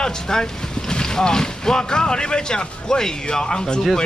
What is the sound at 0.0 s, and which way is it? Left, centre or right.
Speech, centre.